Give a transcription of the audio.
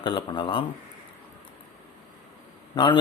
பண்ணலாம். நான்.